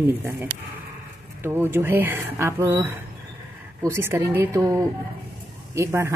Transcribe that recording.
मिलता है। तो जो है आप कोशिश करेंगे तो एक बार।